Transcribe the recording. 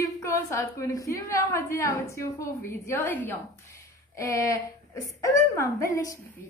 كيفكم؟ ان شاء الله تكونوا كثير منيح وحابين عم تشوفوا فيديو اليوم. بس قبل ما نبلش بالفيديو.